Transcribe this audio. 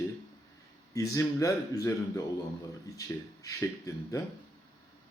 İzimler üzerinde olanlar içi şeklinde.